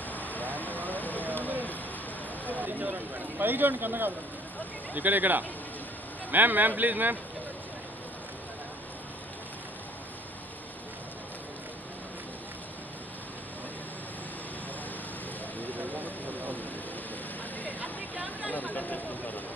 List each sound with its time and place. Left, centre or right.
0.1 s vehicle: left
0.8 s fire: left
2.5 s a sound: right
3.3 s speech: right
4.9 s a man's voice: right
15.7 s vehicle: right
18.5 s a sound: left